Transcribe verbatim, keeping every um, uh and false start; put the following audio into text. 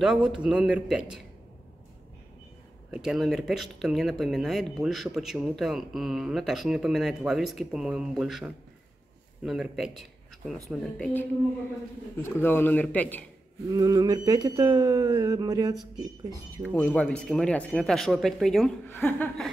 Вот в номер пять. Хотя номер пять что-то мне напоминает больше почему-то. Наташу мне напоминает Вавельский, по-моему, больше. Номер пять. Что у нас номер пять? Она сказала номер пять. Ну, номер пять это Мариацкий костюм. Ой, Вавельский, Мариацкий. Наташу опять пойдем?